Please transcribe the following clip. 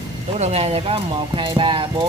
Tủ đồ nghề này có 1 2 3 4.